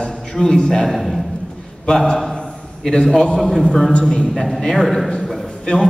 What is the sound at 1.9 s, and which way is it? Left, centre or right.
Speech, centre.